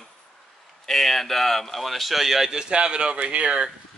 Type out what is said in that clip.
And I want to show you, I just have it over here.